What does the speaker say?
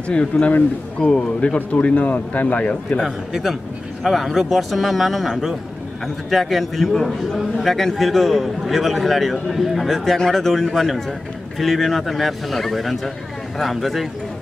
चाहिँ यो टुर्नामेन्टको record तोडिन time लाग्यो, के लाग्छ? एकदम। अब हाम्रो वर्षमा मानौँ हामी त ट्र्याक एन्ड फिल्डको लेभलको खेलाडी हो, हामीले त ट्र्याकमाटै दौडिनु पर्ने हुन्छ। फिल्ड इभेन्टमा त म्याराथनहरू भइरहन्छ र हाम्रो चाहिँ।